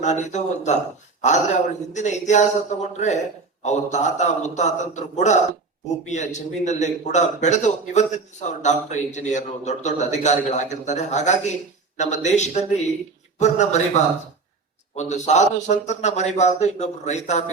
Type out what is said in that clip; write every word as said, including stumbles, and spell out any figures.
ನಾನು ಇದು ಅಂತ. ಆದ್ರೆ ಅವ್ರ ಹಿಂದಿನ ಇತಿಹಾಸ ತಗೊಂಡ್ರೆ ಅವ್ರ ತಾತ ಮುತ್ತಾತಂತ್ರು ಕೂಡ ಭೂಮಿಯ ಜಮೀನಲ್ಲಿ ಕೂಡ ಬೆಳೆದು ಇವತ್ತಿನ ದಿವಸ ಅವ್ರು ಡಾಕ್ಟರ್, ಇಂಜಿನಿಯರ್, ದೊಡ್ಡ ದೊಡ್ಡ ಅಧಿಕಾರಿಗಳಾಗಿರ್ತಾರೆ. ಹಾಗಾಗಿ ನಮ್ಮ ದೇಶದಲ್ಲಿ ಇಬ್ಬರನ್ನ ಮರಿಬಾರ್ದು. ಒಂದು ಸಾಧು ಸಂತರನ್ನ ಮರಿಬಾರ್ದು, ಇನ್ನೊಬ್ರು ರೈತಾಪಿ.